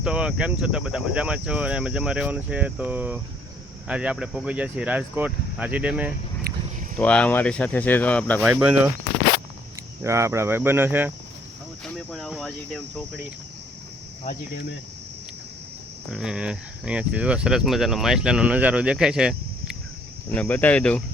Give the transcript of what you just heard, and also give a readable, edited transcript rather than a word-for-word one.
તો કેમ છો? તો બધા મજામાં છો અને મજામાં રહેવાનું છે. તો આજે આપણે પહોંચી ગયા છીએ રાજકોટ આજી ડેમે. તો આ અમારી સાથે છે તો આપણા ભાઈબંધો, જો આ આપણા ભાઈબંધો છે. આવો, તમે પણ આવો આજી ડેમ ચોકડી, આજી ડેમે. અને અહીંયાથી જો સરસ મજાનો માછલાનો નજારો દેખાય છે, તમને બતાવી દઉં.